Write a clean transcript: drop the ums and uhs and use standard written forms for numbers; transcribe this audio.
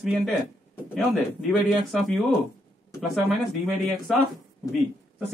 V అంటే ఏముంది? D by dx of u plus or minus d by dx of v. So.